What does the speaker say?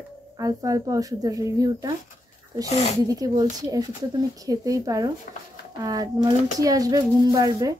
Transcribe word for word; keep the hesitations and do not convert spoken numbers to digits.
Alpha alpha ওষুধের রিভিউটা। তো সেই দিদিকে বলছি, ওষুধটা তুমি খেতেই পারো, আর তোমার রুচি আসবে, ঘুম বাড়বে।